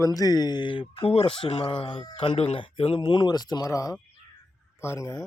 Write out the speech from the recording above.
வந்து பூவரசு மரம் கண்டுங்க. இது வந்து 3 வருஷத்து மரம் பாருங்கள்.